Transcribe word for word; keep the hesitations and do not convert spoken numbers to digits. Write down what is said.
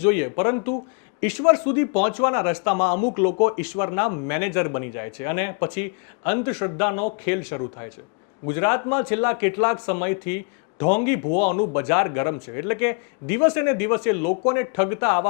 જોઈએ, પરંતુ ઈશ્વર સુધી પહોંચવાના રસ્તામાં અમુક લોકો ઈશ્વરના મેનેજર બની જાય છે અને પછી અંધશ્રદ્ધાનો ખેલ શરૂ થાય છે. ગુજરાતમાં છેલ્લા કેટલાક સમયથી ઢોંગી ભુવાઓનું બજાર ગરમ છે, એટલે કે દિવસે ને દિવસે લોકોને ઠગતા આવા.